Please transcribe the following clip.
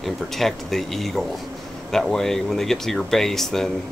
and protect the eagle. That way, when they get to your base, then